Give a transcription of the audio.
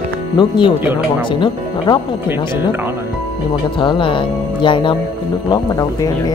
Nước nhiều thì nó vẫn sẽ nứt, nó róc thì nó sẽ nứt. Nhưng mà có thể là vài năm cái nước lót mà đầu tiên.